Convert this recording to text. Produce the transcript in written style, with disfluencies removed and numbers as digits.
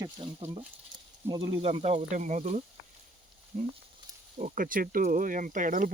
చెట్టు ఎంత ఉందో మొదలు, ఇదంతా ఒకటే మొదలు. ఒక్క చెట్టు ఎంత ఎడల్పు.